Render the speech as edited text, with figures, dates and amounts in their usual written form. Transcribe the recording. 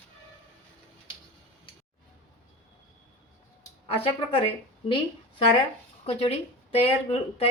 अशा प्रकारे मी साऱ्या कचोरी तयार.